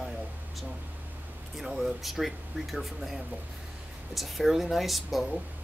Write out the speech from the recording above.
So, you know, a straight recurve from the handle. It's a fairly nice bow.